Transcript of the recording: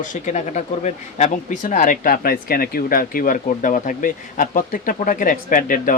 অবশ্যই কেনাকাটা করবেন। এবং পিছনে আরেকটা আপনার স্ক্যানে কিউআর কোড দেওয়া থাকবে। আর প্রত্যেকটা প্রোডাক্টের এক্সপায়ার ডেট দেওয়া।